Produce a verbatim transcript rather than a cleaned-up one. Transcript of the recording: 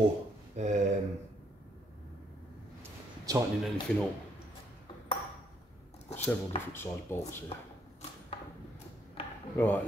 Um, tightening anything up. Got several different size bolts here. Right.